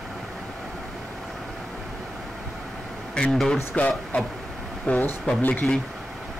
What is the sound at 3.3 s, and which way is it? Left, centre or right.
Speech, centre.